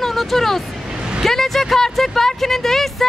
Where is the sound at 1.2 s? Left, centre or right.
Centre.